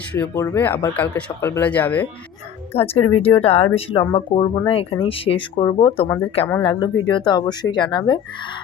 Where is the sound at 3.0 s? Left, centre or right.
Left.